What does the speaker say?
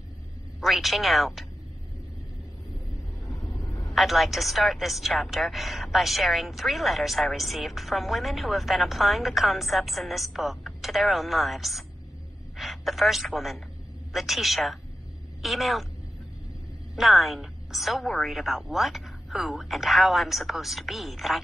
Reaching Out. I'd like to start this chapter by sharing 3 letters I received from women who have been applying the concepts in this book to their own lives. The first woman, Letitia, emailed 9. So worried about what, who, and how I'm supposed to be that I